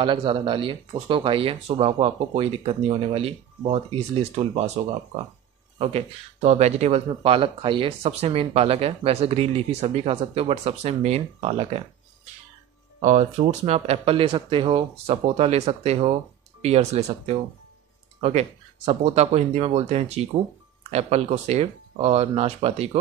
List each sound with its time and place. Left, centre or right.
0.0 s speech: centre
5.8 s speech: right
13.0 s speech: right
18.2 s speech: right